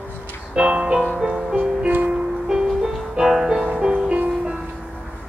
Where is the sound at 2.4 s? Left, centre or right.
Centre.